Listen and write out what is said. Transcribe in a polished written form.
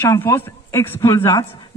Și am fost expulzați.